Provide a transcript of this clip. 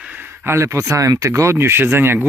Ale po całym tygodniu siedzenia.